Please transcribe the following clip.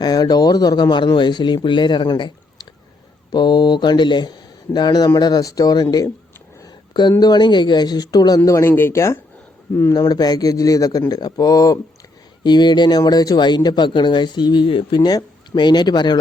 Door തുറക്കാൻ മറന്നു guys, ഇല്ലെങ്കിൽ പിള്ളേർ ഇറങ്ങണ്ടേ. അപ്പോൾ കണ്ടില്ലേ, ഇതാണ് നമ്മുടെ റെസ്റ്റോറൻറ്റ്. നമുക്ക് എന്ത് വേണമെങ്കിലും കഴിക്കാം ഗൈസ്, ഇഷ്ടമുള്ള എന്ത് വേണമെങ്കിലും കഴിക്കാം. നമ്മുടെ പാക്കേജിൽ ഇതൊക്കെ ഉണ്ട്. അപ്പോൾ ഈ വീഡിയോ ഞാൻ ഇവിടെ വെച്ച് വൈൻഡപ്പ് ആക്കുകയാണ് ഗൈസ്. പിന്നെ മെയിനായിട്ട് പറയുള്ളൂ.